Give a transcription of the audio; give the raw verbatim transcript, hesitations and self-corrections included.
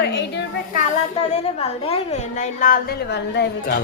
এইটার উপরে কালারটা দিলে ভালো দেখাইবে না লাল দিলে ভালো দেখাইবে?